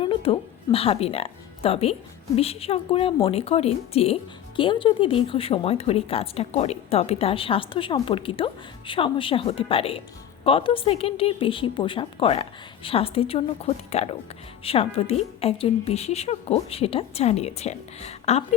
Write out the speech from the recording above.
সাধারণত ভাবি না। তবে বিশেষজ্ঞরা মনে করেন যে কেউ যদি দীর্ঘ সময় ধরে কাজটা করে তবে তার স্বাস্থ্য সম্পর্কিত সমস্যা হতে পারে। কত সেকেন্ডের বেশি প্রসাব করা স্বাস্থ্যের জন্য ক্ষতিকারক, সম্প্রতি একজন বিশেষজ্ঞ সেটা জানিয়েছেন। আপনি।